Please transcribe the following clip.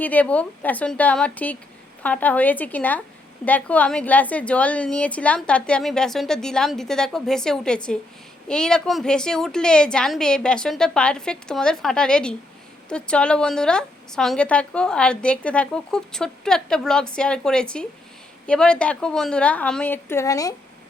দেবো বেসনটা আমার ঠিক ফাটা হয়েছে কি না। দেখো আমি গ্লাসে জল নিয়েছিলাম, তাতে আমি বেসনটা দিলাম, দিতে দেখো ভেসে উঠেছে। এই রকম ভেসে উঠলে জানবে বেসনটা পারফেক্ট তোমাদের ফাটা রেডি। তো চলো বন্ধুরা, সঙ্গে থাকো আর দেখতে থাকো। খুব ছোট্ট একটা ব্লগ শেয়ার করেছি। এবারে দেখো বন্ধুরা, আমি একটু এখানে।